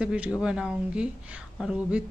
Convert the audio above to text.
Video बनाऊंगी और वो भी।